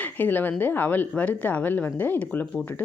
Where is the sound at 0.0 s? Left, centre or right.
Left.